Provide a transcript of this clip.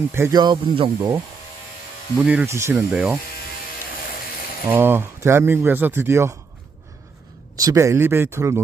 100여 분 정도 문의를 주시는데요. 대한민국에서 드디어 집에 엘리베이터를